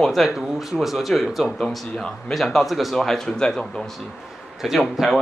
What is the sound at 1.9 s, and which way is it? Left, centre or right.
Speech, centre.